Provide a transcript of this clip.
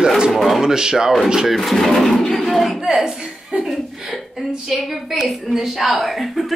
That tomorrow. I'm going to shower and shave tomorrow. You can do like this and shave your face in the shower.